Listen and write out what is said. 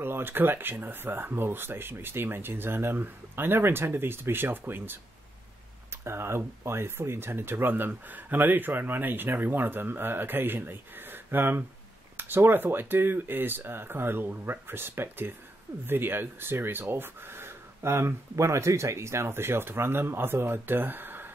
A large collection of model stationary steam engines, and I never intended these to be shelf queens. I fully intended to run them, and I do try and run each and every one of them occasionally. So what I thought I'd do is a kind of little retrospective video series of when I do take these down off the shelf to run them, I thought I'd